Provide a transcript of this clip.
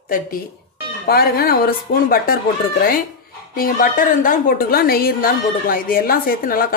30. பாருங்கள், நான் ஒரு ஸ்பூன் பட்டர் போட்டிருக்கிறேன். நீங்கள் பட்டர் இருந்தாலும் போட்டுக்கலாம், நெய் இருந்தாலும் போட்டுக்கலாம். இது எல்லாம் சேர்த்து நல்லா.